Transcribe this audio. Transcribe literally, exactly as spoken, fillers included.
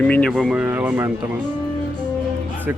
Алюмінієвими елементами. Це.